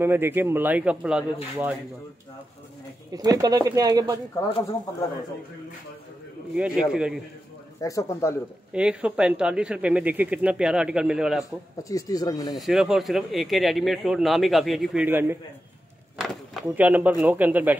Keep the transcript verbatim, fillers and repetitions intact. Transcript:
में देखिए मलाई का प्लाजो, वाह जी वाह। इसमें कलर कितने आएंगे भाजी? कलर कम से कम पंद्रह कलर। ये देखिएगा जी, एक सौ पैंतालीस रुपये। एक सौ पैंतालीस रुपये में देखिए कितना प्यारा आर्टिकल मिलने वाला है आपको। पच्चीस तीस रंग मिलेंगे। सिर्फ और सिर्फ ए के रेडीमेड स्टोर नाम ही काफ़ी है जी फील्डगंज में, कूचा नंबर नौ के अंदर बैठा।